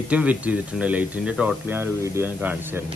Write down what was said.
ലൈറ്റും ഫിറ്റ് ചെയ്തിട്ടുണ്ട്. ലൈറ്റിന്റെ ടോട്ടലി ഞാൻ ഒരു വീഡിയോ ഞാൻ കാണിച്ചു തരുന്നുണ്ട്.